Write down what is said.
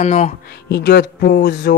Оно идет по узору.